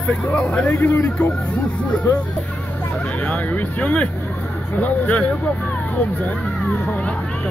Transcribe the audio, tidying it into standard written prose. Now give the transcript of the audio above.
Vind ik wel. In één keer zo die kop. Ja, gewicht, jongen. Dat zal ook wel krom zijn.